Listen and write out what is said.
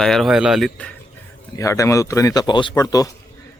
तयार व्हायला आलीत. ह्या टायमात उतरणीचा पाऊस पडतो.